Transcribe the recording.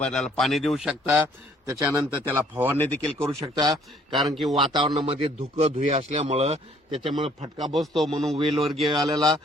पाणी देऊ शकता, त्याच्यानंतर त्याला फवारणी देखील करू शकता, कारण की वातावरणामध्ये धुकं धुई असल्यामुळं त्याच्यामुळे फटका बसतो, म्हणून वेलवर्गीय आलेला.